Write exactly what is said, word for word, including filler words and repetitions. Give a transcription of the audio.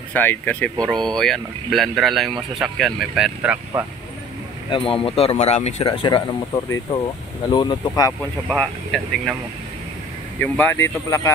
Side kasi puro ayan, blandra lang yung masasakyan, may fire truck pa. Ay, mga motor, maraming sira-sira ng motor dito. Oh. Nalunod to kahapon sa baha. Yan, tingnan mo. Yung baha dito pala.